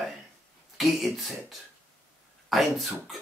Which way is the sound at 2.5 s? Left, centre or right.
Centre.